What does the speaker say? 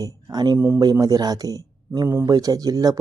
आणि मुंबईमध्ये राहते. मी मुंबईच्या जिल्हा.